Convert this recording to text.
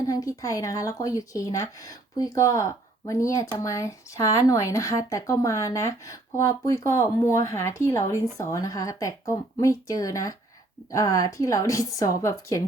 ทั้งที่ไทยนะคะ แล้วก็ UK นะ ปุ้ยก็วันนี้อาจจะมาช้าหน่อยนะคะ แต่ก็มานะ เพราะว่าปุ้ยก็มัวหาที่เหลาดินสอนะคะ แต่ก็ไม่เจอนะ ที่เหลาดินสอแบบเขียน